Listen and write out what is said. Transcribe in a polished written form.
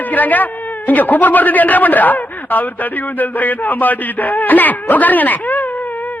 இங்க குப்புற படுத்துட்டு என்ன பண்ற? அவர் தடி குந்தல் நான் மாட்டிக்கிட்டேன். அண்ணே உட்காருங்க அண்ணே.